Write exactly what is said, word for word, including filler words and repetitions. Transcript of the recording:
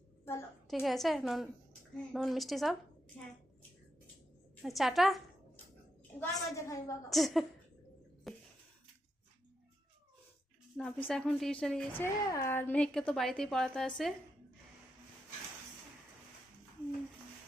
ভালো। ঠিক আছে, নুন নুন মিষ্টি সব? হ্যাঁ। আর চাটা? গরম আছে, খানি বাবা। নাফিসা এখন টিউশনে গেছে, আর মেহেককে তো বাড়িতেই পড়াতে আসে।